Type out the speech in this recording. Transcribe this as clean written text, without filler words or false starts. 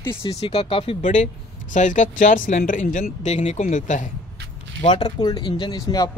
CC का काफ़ी बड़े साइज़ का 4 सिलेंडर इंजन देखने को मिलता है। Water cooled engine इसमें आपको।